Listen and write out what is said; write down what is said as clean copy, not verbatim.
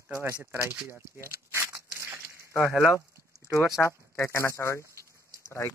तो ऐसे तराई की जाती है। तो हेलो यूट्यूबर साहब, क्या कहना चाहोगे तराई?